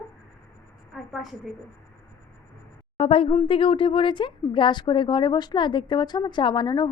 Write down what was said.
আর পাশে থেকো। সবাই ঘুম থেকে উঠে পড়েছে, ব্রাশ করে ঘরে বসলো। আর দেখতে পাচ্ছ আমার চা বানানো।